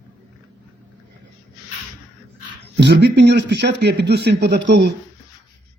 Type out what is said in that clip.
Зробіть мені розпечатку, я піду з цим податкову.